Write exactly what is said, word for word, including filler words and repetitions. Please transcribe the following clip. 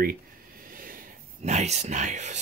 Nice knife.